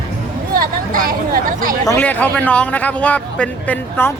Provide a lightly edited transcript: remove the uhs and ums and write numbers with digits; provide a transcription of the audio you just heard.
เหงื่อตั้งแต่ ต้องเรียกเขาเป็นน้องนะครับ เพราะว่าเป็นน้อง